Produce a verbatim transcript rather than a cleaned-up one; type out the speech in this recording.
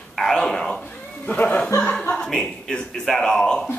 I don't know. Me, is, is that all?